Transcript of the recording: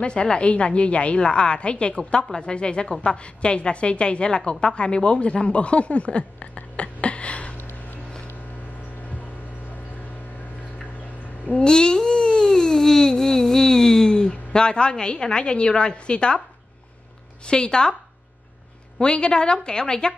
Nó sẽ là y là như vậy, là thấy chay cục tóc là chay sẽ cục tóc, chay là chay chay sẽ là cục tóc 24 trên 24. Rồi thôi nghỉ, nãy giờ nhiều rồi. Stop. Stop. Nguyên cái đống kẹo này chắc.